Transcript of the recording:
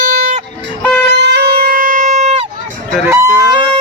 तर इथं.